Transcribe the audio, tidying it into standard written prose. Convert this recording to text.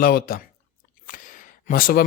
होता. म्हसोबा.